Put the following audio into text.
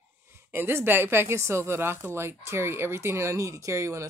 And this backpack is so that I could like carry everything that I need to carry when I